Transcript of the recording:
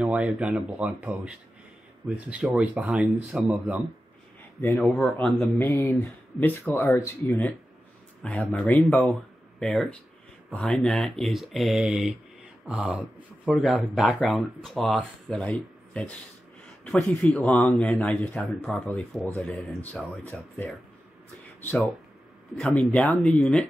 I have done a blog post with the stories behind some of them. Then over on the main Mystical Arts unit, I have my rainbow bears. Behind that is a photographic background cloth that's 20 feet long, and I just haven't properly folded it, and so it's up there. So coming down the unit,